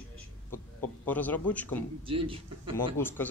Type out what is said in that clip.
По разработчикам Деньги. Могу сказать.